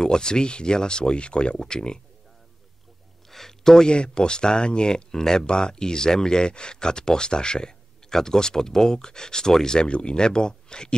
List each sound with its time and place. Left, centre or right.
0.0 s speech: left
3.3 s a sound: centre
3.9 s speech: left
9.8 s speech: left